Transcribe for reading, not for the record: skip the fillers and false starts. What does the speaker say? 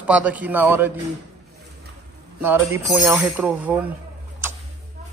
Aqui na hora de punhar o retrovô.